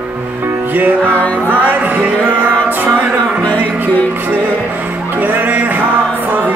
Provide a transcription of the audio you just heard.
Yeah, I'm right here, I'm trying to make it clear. Getting hot for the